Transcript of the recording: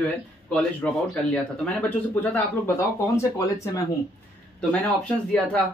जो है college drop out कर लिया था। तो मैंने बच्चों से पूछा था आप लोग बताओ कौन से कॉलेज से मैं हूँ, तो मैंने ऑप्शंस दिया था।